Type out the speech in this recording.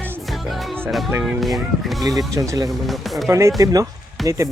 Dito, sarap ng naglilitsyon sila ng manok. Ito native, no? Native.